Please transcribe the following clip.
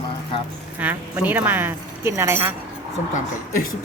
มาครับ ฮะวันนี้เรามากินอะไรคะ ส้มตำไก่เอ้ยส้ม